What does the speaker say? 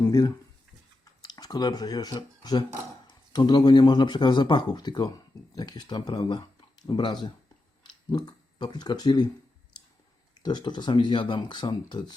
Imbir. Szkoda przecież, że tą drogą nie można przekazać zapachów, tylko jakieś tam, prawda, obrazy. No, papryczka chili. Też to czasami zjadam. Ksantec.